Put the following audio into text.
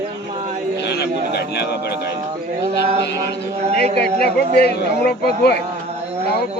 ના ના, બૂટ કાઢી નાખવા પડે કાંઈ. નહીં કાઢી નાખો, બે જમણો પગ હોય, ડાબો.